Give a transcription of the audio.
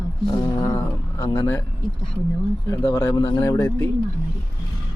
അങ്ങനെ എന്താ പറയുക, അങ്ങനെ ഇവിടെ എത്തി.